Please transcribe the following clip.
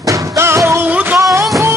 Daud.